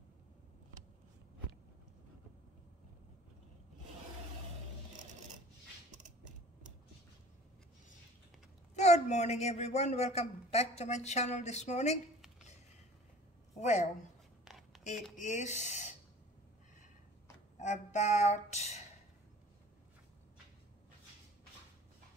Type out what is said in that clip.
Good morning, everyone. Welcome back to my channel this morning. Well, it is about